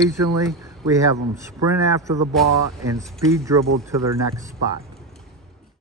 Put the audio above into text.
Occasionally, we have them sprint after the ball and speed dribble to their next spot.